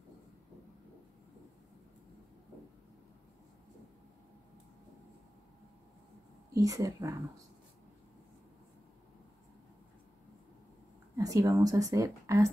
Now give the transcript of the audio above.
Y cerramos. Así vamos a hacer hasta